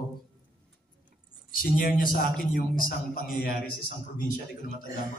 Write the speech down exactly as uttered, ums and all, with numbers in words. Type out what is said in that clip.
Shinare niya sa akin yung isang pangyayari sa isang probinsya, di ko na matandaan.